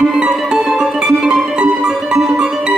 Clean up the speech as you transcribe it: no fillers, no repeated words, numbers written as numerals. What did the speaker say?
(no speech)